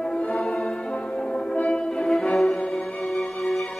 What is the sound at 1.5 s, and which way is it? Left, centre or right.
Music, centre.